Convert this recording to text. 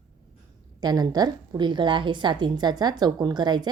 त्यानंतर पुढील गळा आहे 7 इंचाचा, चौकोन करायचा.